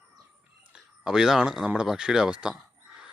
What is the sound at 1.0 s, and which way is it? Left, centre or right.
Speech, centre.